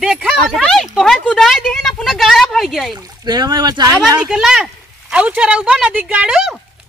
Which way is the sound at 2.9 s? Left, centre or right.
Right.